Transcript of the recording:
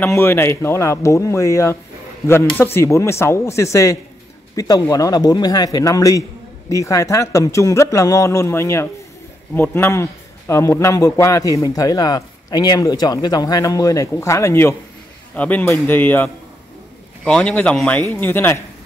250 này nó là 40, gần xấp xỉ 46 cc. Piston của nó là 42,5 ly. Đi khai thác tầm trung rất là ngon luôn mà anh em. Một năm vừa qua thì mình thấy là anh em lựa chọn cái dòng 250 này cũng khá là nhiều. Ở bên mình thì có những cái dòng máy như thế này.